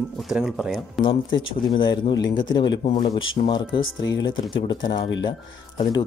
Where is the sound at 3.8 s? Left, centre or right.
Left.